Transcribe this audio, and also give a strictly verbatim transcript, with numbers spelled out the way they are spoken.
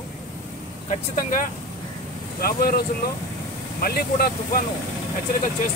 ఖచ్చితంగా రాబోయే రోజుల్లో మళ్ళీ కూడా తుఫాను హెచ్చరికలు చేస్తూ.